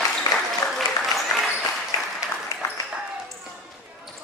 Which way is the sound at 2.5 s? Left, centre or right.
Left.